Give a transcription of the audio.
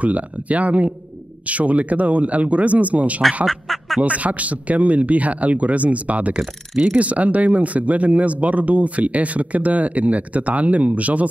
كلها. يعني شغل كده، وال algorithms ما انصحكش تكمل بيها algorithms بعد كده. بيجي سؤال دايما في دماغ الناس برضو في الآخر كده، انك تتعلم Java.